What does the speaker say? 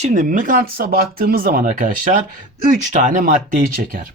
Şimdi mıknatısa baktığımız zaman arkadaşlar 3 tane maddeyi çeker.